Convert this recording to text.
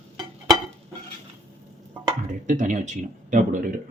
அதை எடுத்து தனியாக வச்சுக்கணும். தேவைப்படுவார் இவர்.